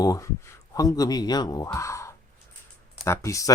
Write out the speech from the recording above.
황금이 그냥 와, 나 비싸.